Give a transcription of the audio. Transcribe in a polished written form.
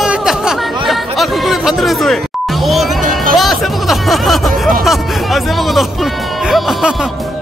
됐다. 아, 그거에 반대로 했어, 왜? 됐다. 와, 쇠버거다. 아, 쇠버거다.